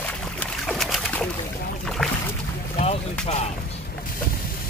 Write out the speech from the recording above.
1,000 pounds.